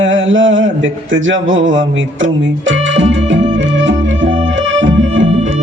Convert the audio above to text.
মেলা দেখতে যাব আমি তুমি।